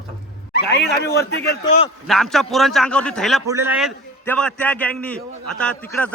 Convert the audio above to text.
Guys, आम्ही वरती गेलतो ना, आमच्या पोरांच्या अंगावरती थैला फोडलेला आहेत. ते बघा त्या गँगनी आता तिकडं.